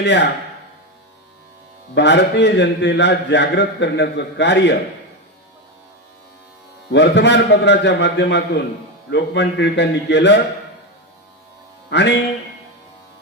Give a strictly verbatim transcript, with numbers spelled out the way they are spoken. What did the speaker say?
भारतीय जनतेला जागृत करण्याचं कार्य वर्तमानपत्राच्या माध्यमातून लोकमान्य टिळकांनी केलं आणि.